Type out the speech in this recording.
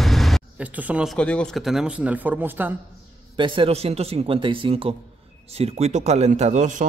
Estos son los códigos que tenemos en el Ford Mustang P0155. Circuito calentador son.